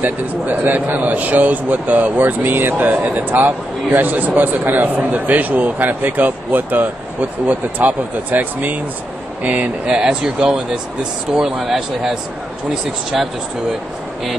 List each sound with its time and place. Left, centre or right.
0.0 s a man's voice: right
9.9 s speech: centre